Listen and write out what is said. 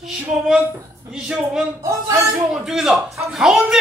15번, 25번, 35번 중에서 가운데.